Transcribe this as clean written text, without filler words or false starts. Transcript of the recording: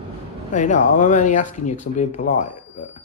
No, you're not. I'm only asking you because I'm being polite. But...